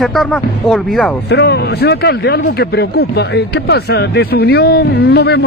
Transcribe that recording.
Tarma, olvidados. Pero, señor alcalde, algo que preocupa, ¿qué pasa? De su unión no vemos.